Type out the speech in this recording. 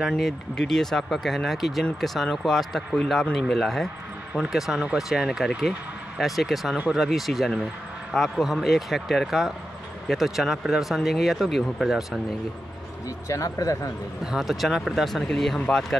DDA साहब का कहना है कि जिन किसानों को आज तक कोई लाभ नहीं मिला है उन किसानों का चयन करके ऐसे किसानों को रबी सीजन में आपको हम 1 हेक्टेयर का या तो चना प्रदर्शन देंगे या तो गेहूं प्रदर्शन देंगे। जी, चना प्रदर्शन देंगे। हाँ, तो चना प्रदर्शन के लिए हम बात कर।